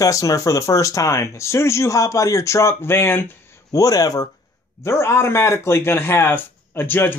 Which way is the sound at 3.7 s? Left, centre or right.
Left.